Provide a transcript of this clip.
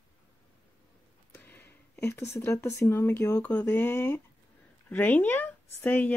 Esto se trata, si no me equivoco, de Reinia, Seiya.